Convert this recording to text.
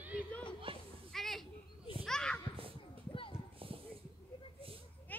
Allez. Ah.